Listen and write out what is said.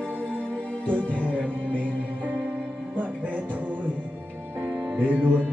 Tôi thèm mình mãi bé thôi, để luôn.